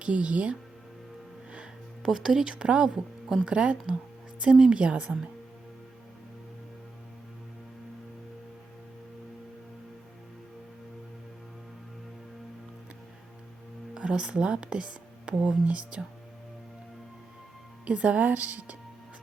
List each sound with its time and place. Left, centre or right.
0.0 s a woman's voice: right
2.0 s speech: centre
2.5 s a woman's voice: right
13.9 s speech: right
17.8 s a woman's voice: right